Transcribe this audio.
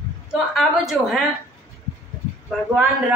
तो अब जो है भगवान।